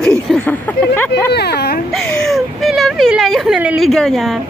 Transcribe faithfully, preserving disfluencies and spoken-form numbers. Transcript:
Pila-pila. Pila-pila yung naliligaw niya.